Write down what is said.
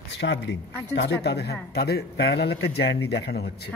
Struggling, তাদের parallel একটা journey দেখানো হচ্ছে।